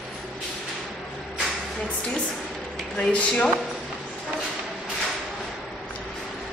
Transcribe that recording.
Next is ratio.